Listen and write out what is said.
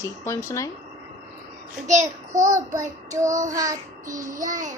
जी, poem सुनाएं। देखो बच्चों, हाथी आया।